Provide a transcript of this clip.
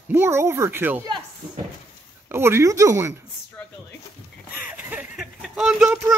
More overkill. Yes. What are you doing? Struggling. Under